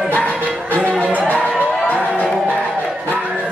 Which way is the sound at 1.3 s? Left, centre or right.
Left.